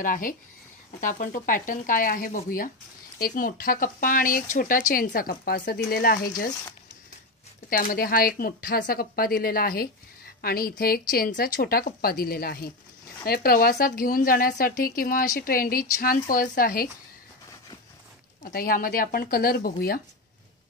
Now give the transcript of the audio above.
आहे. आता आपण तो पॅटर्न काय आहे बघूया. एक मोठा कप्पा आणि एक छोटा चेनचा कप्पा असं दिलेला आहे जस्ट. त्यामध्ये हा एक मोठा असा कप्पा दिलेला आहे आणि इथे एक चेनचा छोटा कप्पा दिलेला आहे. म्हणजे प्रवासात घेऊन जाण्यासाठी किंवा अशी ट्रेंडी छान पर्स आहे. आता ह्यामध्ये आपण कलर बघूया.